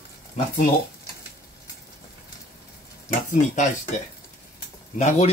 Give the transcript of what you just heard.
夏に対して名残。